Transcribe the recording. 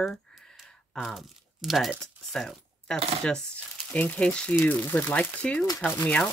But so that's just in case you would like to help me out.